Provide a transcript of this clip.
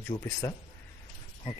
చూపిస్తా. ఓకే.